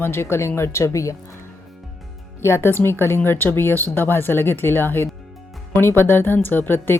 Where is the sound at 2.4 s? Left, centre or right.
Left.